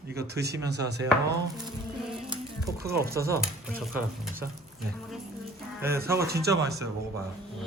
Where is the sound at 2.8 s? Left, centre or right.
Right.